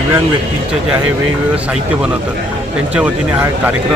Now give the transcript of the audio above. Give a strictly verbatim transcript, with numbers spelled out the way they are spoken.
दिव्यांग व्यक्तींचे जे आहे वेगवेगळं साहित्य बनवतात, त्यांच्या वतीने हा कार्यक्रम.